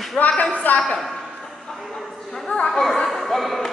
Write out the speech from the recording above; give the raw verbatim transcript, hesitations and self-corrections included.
Rock'em Sock'em. Remember Rock'em Sock'em?